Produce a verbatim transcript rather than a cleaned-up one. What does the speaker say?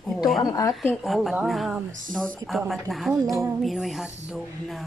Ito ang ating Apat na, ulams. No, apat na Ito ang ating ulam. hotdog, Pinoy hotdog na.